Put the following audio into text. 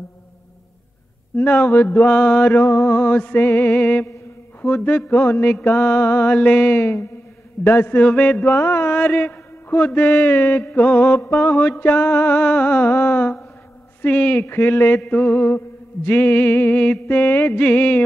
नव द्वारों से खुद को निकाले, 10वें द्वार खुद को पहुंचा। सीख ले तू जीते जी।